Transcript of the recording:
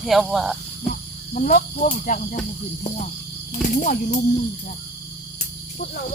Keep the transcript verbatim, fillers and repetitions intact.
แถวว่า มันเลิกทั่วบ่จักมันจะบ่เป็นหัวมันเป็นหัวอยู่ลุ่มมึงจัก พุดเรา.